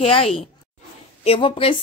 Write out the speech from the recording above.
Aí. Eu vou precisar.